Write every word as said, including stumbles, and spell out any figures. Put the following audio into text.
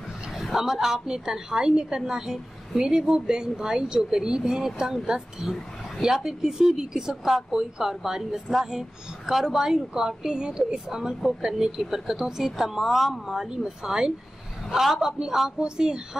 अमल आपने तन्हाई में करना है। मेरे वो बहन भाई जो गरीब हैं, तंग दस्त हैं या फिर किसी भी किस्म का कोई कारोबारी मसला है, कारोबारी रुकावटें हैं, तो इस अमल को करने की बरकतों से तमाम माली मसाइल आप अपनी आंखों से।